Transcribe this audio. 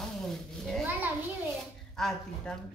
Muy bien. Igual a mí, mira. A ti también.